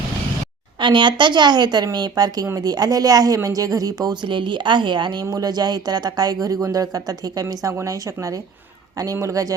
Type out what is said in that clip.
आणि आता जे आहे तर मी पार्किंगमध्ये आलेले आहे, म्हणजे घरी पोहोचलेली आहे. आणि मुलं जे आहे तर आता काय घरी गोंधळ करतात हे काय मी सांगू नाही शकणार आहे. आणि मुलगा जे